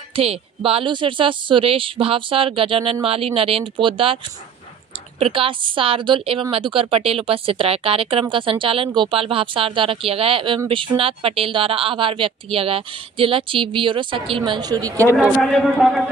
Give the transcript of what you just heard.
थे। बालू सिरसा, सुरेश भावसार, गजानन माली, नरेंद्र पोद्दार, प्रकाश शार्दुल एवं मधुकर पटेल उपस्थित रहे। कार्यक्रम का संचालन गोपाल भावसार द्वारा किया गया एवं विश्वनाथ पटेल द्वारा आभार व्यक्त किया गया। जिला चीफ ब्यूरो शकील मंसूरी की रिपोर्ट।